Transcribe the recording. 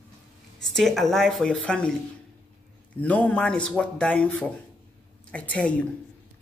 Stay alive for your family. No man is worth dying for. I tell you.